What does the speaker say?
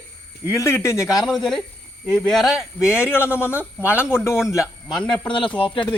Yield കിട്ടുകയും ചെയ്യും. കാരണം എന്ന് വെച്ചാൽ ഈ വേറെ വേരുകളൊന്നും വന്ന് വളം കൊണ്ടുപോകുന്നില്ല. മണ്ണ് എപ്പോഴും നല്ല സോഫ്റ്റ് ആയിട്ട്.